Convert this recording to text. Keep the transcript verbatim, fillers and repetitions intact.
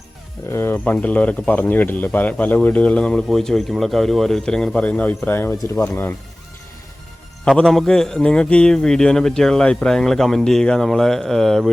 ഏഹ് പണ്ടുള്ളവരൊക്കെ പറഞ്ഞു കേട്ടിട്ടുള്ളത്. പല പല വീടുകളിലും നമ്മൾ പോയി ചോദിക്കുമ്പോഴൊക്കെ അവർ ഓരോരുത്തരും ഇങ്ങനെ പറയുന്ന അഭിപ്രായം വെച്ചിട്ട് പറഞ്ഞതാണ്. അപ്പോൾ നമുക്ക് നിങ്ങൾക്ക് ഈ വീഡിയോനെ പറ്റിയുള്ള അഭിപ്രായങ്ങൾ കമൻറ്റ് ചെയ്യുക. നമ്മളെ.